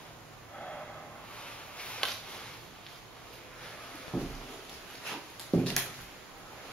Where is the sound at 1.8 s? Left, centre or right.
Centre.